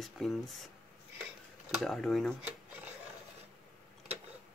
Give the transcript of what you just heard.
Pins to the Arduino.